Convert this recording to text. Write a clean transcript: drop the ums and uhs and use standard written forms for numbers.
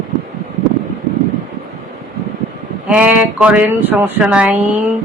হ্যাঁ করেন, সমস্যা নাই।